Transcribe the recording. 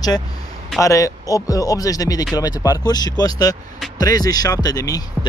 Are 80.000 de kilometri parcurs și costă 37.000 de